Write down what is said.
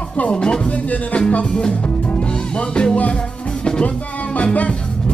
Oko mo tengene na Kamboya. Mo yeke wara gbanda matanga.